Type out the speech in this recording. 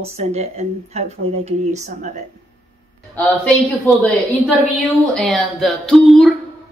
Send it, and hopefully they can use some of it. Thank you for the interview and the tour.